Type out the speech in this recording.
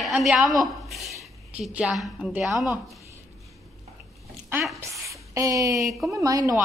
Andiamo. Ciccia, andiamo. Apps. E come mai no?